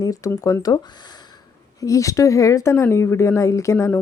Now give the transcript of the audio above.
ನೀರು ತುಂಬ್ಕೊಂತು. ಇಷ್ಟು ಹೇಳ್ತಾ ನಾನು ಈ ವಿಡಿಯೋನ ಇಲ್ಲಿಗೆ ನಾನು.